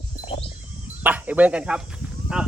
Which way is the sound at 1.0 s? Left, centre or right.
Centre.